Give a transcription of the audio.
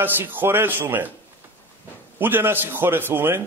Συγχωρέσουμε, ούτε να συγχωρεθούμε.